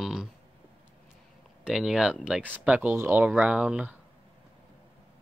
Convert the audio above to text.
Then you got like speckles all around.